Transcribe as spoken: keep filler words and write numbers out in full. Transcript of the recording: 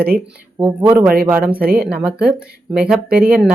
சரி, ஒவ்வொரு வழிபாடும் சரி, நமக்கு மிகப்பெரிய.